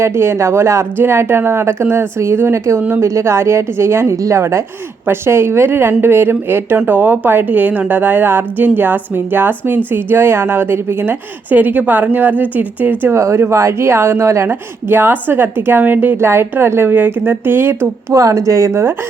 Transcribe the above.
ചെയ്യുന്നുണ്ട്. അതുപോലെ അർജുനായിട്ടാണ് നടക്കുന്നത്. ശ്രീതുവിനൊക്കെ ഒന്നും വലിയ കാര്യമായിട്ട് ചെയ്യാനില്ല അവിടെ. പക്ഷേ ഇവർ രണ്ടുപേരും ഏറ്റവും ടോപ്പായിട്ട് ചെയ്യുന്നുണ്ട്. അതായത് അർജുൻ, ജാസ്മിൻ സിജോയാണ് അവതരിപ്പിക്കുന്നത്. ശരിക്കും പറഞ്ഞ് പറഞ്ഞ് ചിരിച്ച് ചിരിച്ച് ഒരു വഴിയാകുന്ന പോലെയാണ്. ഗ്യാസ് കത്തിക്കാൻ വേണ്ടി ലൈറ്ററല്ല ഉപയോഗിക്കുന്നത്, തീ തുപ്പുകയാണ് ചെയ്യുന്നത്.